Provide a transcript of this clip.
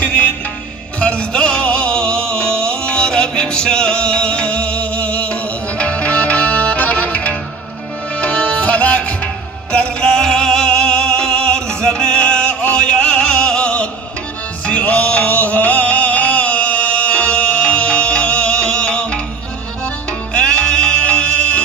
قرضدارم امشب. فلک در لرزه می آید زی آهم.